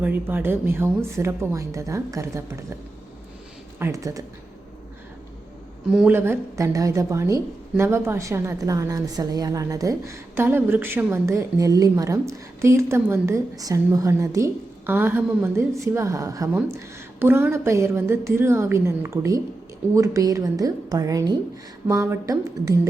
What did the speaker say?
வழிபாடு மிகவும் சிறப்பு வாய்ந்ததாக கருதப்படுது. அடுத்தது மூலவர் தண்டாயுதபாணி நவபாஷாணத்தில் ஆன சிலையால் ஆனது. தல விருட்சம் வந்து நெல்லி மரம், தீர்த்தம் வந்து சண்முக நதி, ஆகமம் வந்து சிவ ஆகமம், புராண பெயர் வந்து திரு ஆவினன்குடி, ஊர் பேர் வந்து பழனி, மாவட்டம் திண்டுக்கல்.